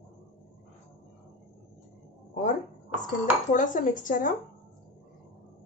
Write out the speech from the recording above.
और इसके अंदर थोड़ा सा मिक्सचर हम।